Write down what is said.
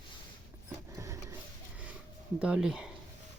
Далі.